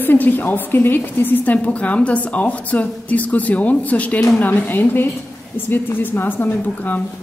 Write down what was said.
Öffentlich aufgelegt. Es ist ein Programm, das auch zur Diskussion, zur Stellungnahme einlädt. Es wird dieses Maßnahmenprogramm